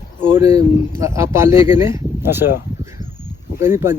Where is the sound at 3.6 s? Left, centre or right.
Centre.